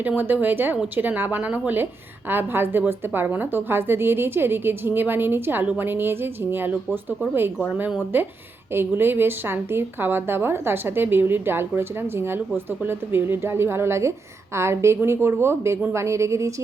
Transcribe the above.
মিনিটের মধ্যে হয়ে যায়। উচ্ছেটা না বানানো হলে আর ভাজতে বসতে পারবো না, তো ভাজতে দিয়ে দিয়েছি। এদিকে ঝিঙে বানিয়ে নিয়েছি, আলু বানিয়ে নিয়েছি, ঝিঙে আলু পোস্ত করবো। এই গরমের মধ্যে এইগুলোই বেশ শান্তির খাবার দাবার। তার সাথে বিউলির ডাল করেছিলাম। ঝিঙে আলু পোস্ত করলে তো বিউলির ডালই ভালো লাগে। আর বেগুনি করব, বেগুন বানিয়ে রেখে দিয়েছি।